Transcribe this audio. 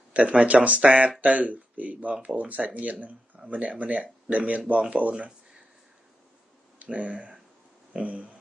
តែអាត្មាចង់ start ទៅពីបងប្អូនសាច់ញាតិហ្នឹងម្នាក់ម្នាក់ដែលមានបងប្អូនហ្នឹងណា។